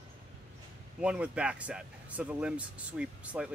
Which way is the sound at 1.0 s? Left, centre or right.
Centre.